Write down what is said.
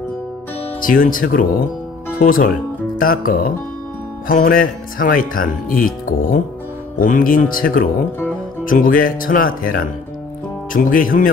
지은 책으로 소설 따꺼, 황혼의 상하이탄이 있고 옮긴 책으로 중국의 천하대란, 중국의 혁명.